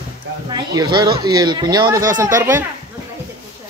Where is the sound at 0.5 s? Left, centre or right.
Centre.